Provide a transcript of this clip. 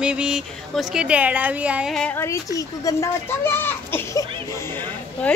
Mummy भी, उसके डैडा भी आए हैं और ये चीकू गंदा बच्चा भी आया है।